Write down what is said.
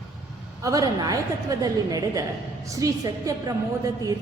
ಅವರ ನಾಯಕತ್ವದಲ್ಲಿ ನಡೆದ ಶ್ರೀ ಸತ್ಯಪ್ರಮೋದ ತೀರ್ಥ.